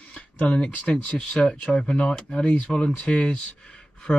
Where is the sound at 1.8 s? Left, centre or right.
Left.